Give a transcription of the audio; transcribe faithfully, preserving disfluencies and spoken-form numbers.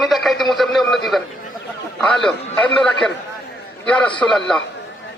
দেখাই দিব, যেমনি অমনি দিবেন। হ্যালো, এমনি রাখেন। ইয়া রাসূলুল্লাহ।